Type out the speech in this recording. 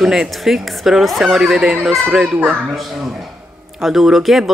Netflix, però lo stiamo rivedendo su Rai 2. Adoro. Chi è il